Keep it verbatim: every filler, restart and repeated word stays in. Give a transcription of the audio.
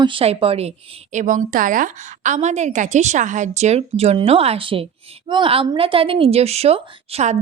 সমস্যায় পড়ে এবং তারা আমাদের কাছে সাহায্যের জন্য আসে এবং আমরা তাদের নিজস্ব।